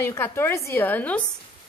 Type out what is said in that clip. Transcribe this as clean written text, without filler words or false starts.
14 anos.